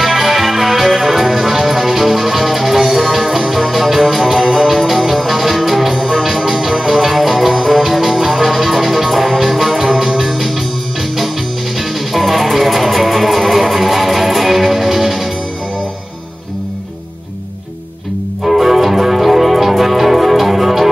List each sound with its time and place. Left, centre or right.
0.0 s music: centre
12.1 s music: centre
18.4 s music: centre